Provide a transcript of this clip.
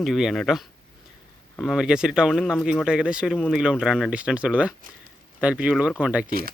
രൂപയാണ് കേട്ടോ. അപ്പോൾ മുരിക്കാശ്ശേരി ടൗണിൽ നിന്ന് നമുക്ക് ഇങ്ങോട്ട് ഏകദേശം ഒരു 3 കിലോമീറ്ററാണ് ഡിസ്റ്റൻസ് ഉള്ളത്. താല്പര്യമുള്ളവർ കോൺടാക്റ്റ് ചെയ്യുക.